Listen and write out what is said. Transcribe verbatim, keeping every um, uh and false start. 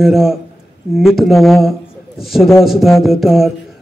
मेरा नित नवा सदा सदा दातार।